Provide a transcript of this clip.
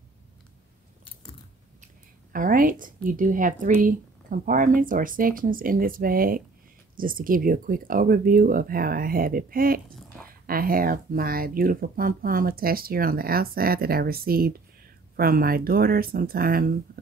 All right, you do have three compartments or sections in this bag. Just to give you a quick overview of how I have it packed, I have my beautiful pom-pom attached here on the outside that I received from my daughter sometime.